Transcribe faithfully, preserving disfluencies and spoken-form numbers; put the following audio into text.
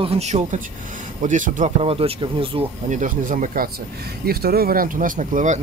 Должен щелкать. Вот здесь вот два проводочка внизу, они должны замыкаться. И второй вариант у нас